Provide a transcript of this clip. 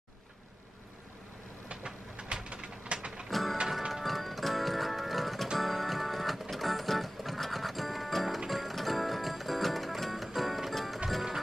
(no speech)